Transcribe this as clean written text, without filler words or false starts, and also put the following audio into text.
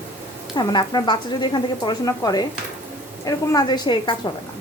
হ্যাঁ, মানে আপনার বাচ্চা যদি এখান থেকে পড়াশোনা করে, এরকম না যে সে কাজ পাবে না।